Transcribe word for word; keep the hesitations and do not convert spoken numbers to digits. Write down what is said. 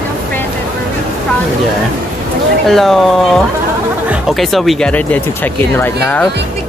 Friend and we're really proud. Yeah. Hello. Okay, so we get ready to check in right now.